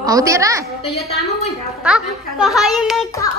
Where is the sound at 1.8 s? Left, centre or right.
Centre.